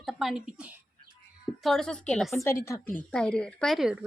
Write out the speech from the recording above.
आता पाणी पिते. थोडंसंच केलं पण तरी थकली. पायरीवर पायरीवर.